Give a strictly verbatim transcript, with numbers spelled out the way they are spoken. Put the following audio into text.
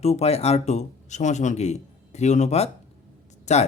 Two পাই আর two সমান সমান কি থ্রি অনুপাত চার।